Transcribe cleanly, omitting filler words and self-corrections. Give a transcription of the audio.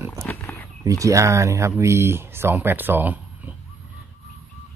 VGR นี่ครับ V282